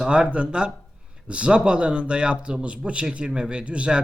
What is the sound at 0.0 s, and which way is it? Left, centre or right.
Speech, centre.